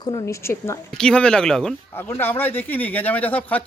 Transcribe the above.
এখনও নিশ্চিত নয়। কিভাবে লাগলো আগুন? আগুনটা আমরাই দেখিনি, গেঁজা মেজা সব খাচ্ছি।